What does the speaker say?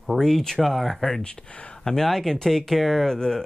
Recharged. I mean, I can take care of the